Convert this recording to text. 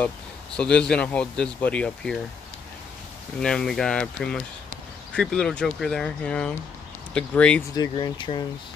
Up. So this is gonna hold this buddy up here. And then we got pretty much creepy little Joker there, you know. The Gravedigger entrance.